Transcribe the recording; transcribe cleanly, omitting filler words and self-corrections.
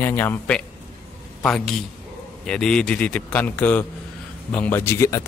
Nyampe pagi. Jadi dititipkan ke Bang Bajigit.